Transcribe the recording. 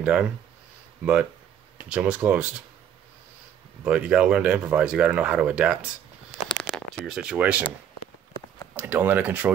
Done, but gym was closed. But you got to learn to improvise. You got to know how to adapt to your situation. Don't let it control.